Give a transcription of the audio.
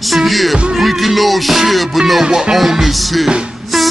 So yeah, we can all share, but no, I own this here.